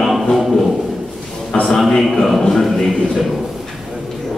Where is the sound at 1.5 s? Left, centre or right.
Centre.